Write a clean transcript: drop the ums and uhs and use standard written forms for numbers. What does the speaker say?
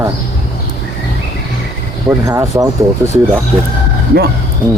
เพิ่นหาสองตัวซื่อๆดอก เนาะ